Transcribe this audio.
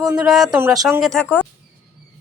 বন্ধুরা, তোমরা সঙ্গে থাকো।